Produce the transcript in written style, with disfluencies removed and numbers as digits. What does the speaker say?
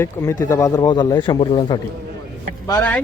एक मेथीचा बाजारभाव झाला आहे 100 जोड्यांसाठी. 12.